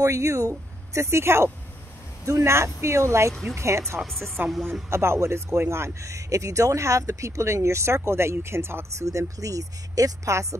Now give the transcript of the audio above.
For you to seek help. Do not feel like you can't talk to someone about what is going on. If you don't have the people in your circle that you can talk to, then please, if possible,